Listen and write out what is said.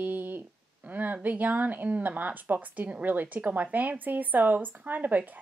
The yarn in the March box didn't really tickle my fancy, so I was kind of okay.